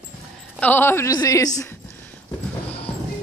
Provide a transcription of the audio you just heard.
Ja, precis.